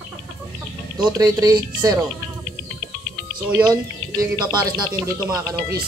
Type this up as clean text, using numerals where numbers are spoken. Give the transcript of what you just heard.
2330. So yun, ito yung ipapares natin dito mga kanokis.